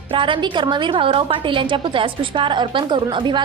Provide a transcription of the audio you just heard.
प्रारंभी कर्मवीर भाऊराव पाटील यांच्या पुतळ्यास पुष्पहार अर्पण करून अभिवादन.